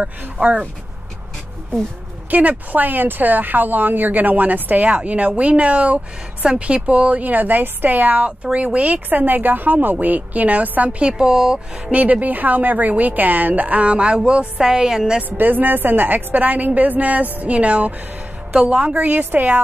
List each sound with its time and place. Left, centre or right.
0.0 s a woman's voice: right
2.3 s a woman's voice: right; by 11.9 s centre
11.9 s speech: right; by 15.1 s centre
15.2 s a woman's voice: right